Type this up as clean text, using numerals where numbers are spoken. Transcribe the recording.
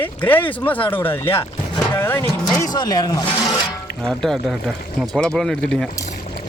Gravy சும்மா சாப்பிடக்கூடாது இல்லையா? அதுக்காக தான் இன்னைக்கு நெய் சோறில் இறங்கணும். அட்டா அட்டா அட்டா, நம்ம பொல பொலன்னு எடுத்துட்டீங்க.